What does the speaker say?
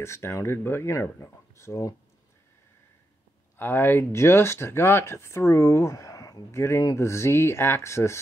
Astounded, but you never know. So I just got through getting the Z-axis.